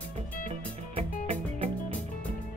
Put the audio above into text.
(no speech)